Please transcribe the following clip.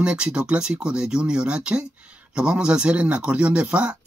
Un éxito clásico de Junior H. Lo vamos a hacer en acordeón de fa.